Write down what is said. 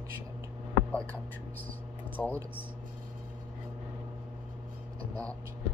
Sanctioned by countries. That's all it is. And that